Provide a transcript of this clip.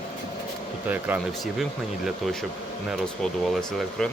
Тут екрани всі вимкнені для того, щоб не розходувалася електроенергія.